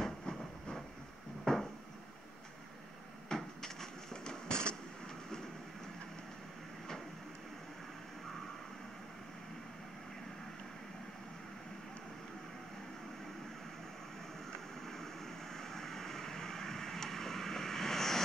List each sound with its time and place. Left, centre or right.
0.0 s train: centre
1.4 s cupboard open or close: centre
3.3 s a sound: centre
15.5 s vehicle: centre